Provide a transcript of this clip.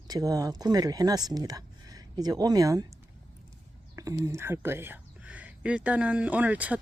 제가 구매를 해놨습니다. 이제 오면 할 거예요. 일단은 오늘 첫